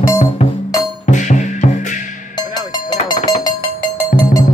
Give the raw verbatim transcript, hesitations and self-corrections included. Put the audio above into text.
Finale, finale.